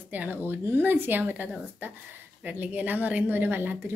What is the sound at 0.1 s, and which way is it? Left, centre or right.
A woman's voice, right.